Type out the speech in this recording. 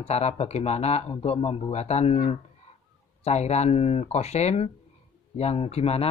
Cara bagaimana untuk pembuatan cairan kosim yang dimana